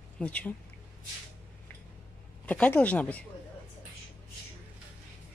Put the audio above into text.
Ну что? Такая должна быть?